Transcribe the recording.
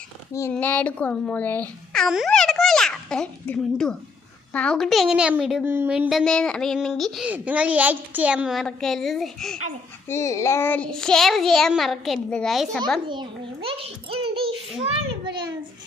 നീ എന്നാ എടുക്കുവാ മോളെ? അമ്മ എടുക്കൂല. ഇത് മിണ്ടുവോ? പാവക്കുട്ടി എങ്ങനെയാ മിണ്ടുന്നതെന്ന് അറിയുന്നെങ്കിൽ നിങ്ങൾ ലൈക്ക് ചെയ്യാൻ മറക്കരുത്, ഷെയർ ചെയ്യാൻ മറക്കരുത് ഗൈസ്. അപ്പം എന്നിട്ട് ഈ ഫോൺ ഇവിടെ.